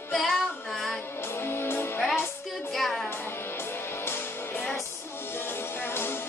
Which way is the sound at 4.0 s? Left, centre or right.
Left.